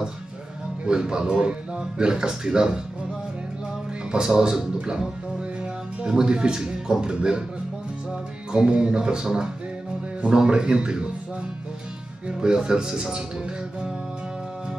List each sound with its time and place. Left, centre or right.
0.8 s speech: centre
4.3 s speech: centre
12.3 s speech: right